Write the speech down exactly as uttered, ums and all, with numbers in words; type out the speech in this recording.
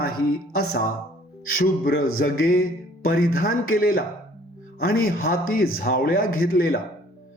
नाही असा, शुभ्र झगे परिधान केलेला आणि हाती झावळ्या घेतलेला.